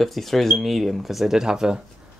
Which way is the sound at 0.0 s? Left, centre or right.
Centre.